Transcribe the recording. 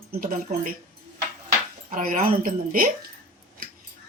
ఉంటుంది అనుకోండి, 60 గ్రాములు ఉంటుందండి.